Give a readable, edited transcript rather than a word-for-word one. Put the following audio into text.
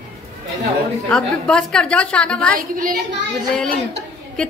अब भी बस कर जाओ शाहनवाज। ले ली।